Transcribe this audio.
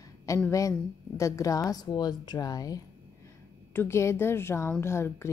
And when the grass was dry, together round her.